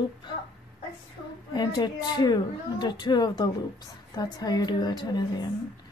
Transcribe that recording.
Into two of the loops. That's how you do the Tunisian.